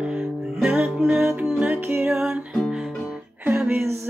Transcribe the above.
Knock, knock, knocking on heaven's.